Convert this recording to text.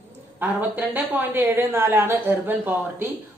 62.74 ആണ് urban poverty.